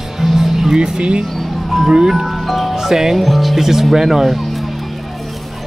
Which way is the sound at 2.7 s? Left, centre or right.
Centre.